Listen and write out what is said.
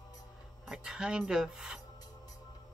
I kind of